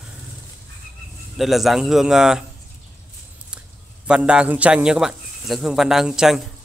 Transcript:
Đây là dáng hương Vanda hương chanh nhé các bạn. Dáng hương Vanda hương chanh.